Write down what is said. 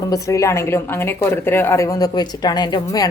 കുടുംബശ്രീയിലാണെങ്കിലും അങ്ങനെയൊക്കെ ഓരോരുത്തർ അറിവും ഇതൊക്കെ വെച്ചിട്ടാണ് എന്റെ ഉമ്മയാണ്.